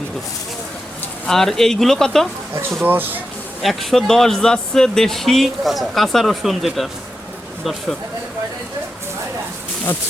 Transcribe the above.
আর এইগুলো কত? 110। 110 যাচ্ছে দেশি কাঁচা রসুন যেটা দর্শক। আচ্ছা।